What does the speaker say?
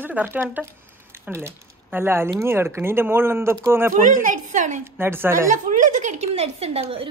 Correct കണ്ടിട്ട് കണ്ടില്ലേ, നല്ല അലിഞ്ഞ് കിടക്കണ. ഇതിന്റെ മുകളിൽ എന്തൊക്കെ ഇങ്ങനെ പൊന്തി നട്ട്സ് അല്ലേ? ഫുൾ ഇത് കടിക്കുമ്പോൾ നട്ട്സ് ഉണ്ടാവും.